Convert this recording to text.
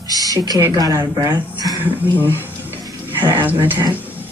She got out of breath. I mean, had an asthma attack.